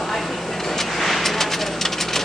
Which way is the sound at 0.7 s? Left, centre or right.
Centre.